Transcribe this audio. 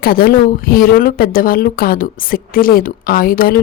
కథలో హీరోలు పెద్దవాళ్ళు కాదు, శక్తి లేదు, ఆయుధాలు.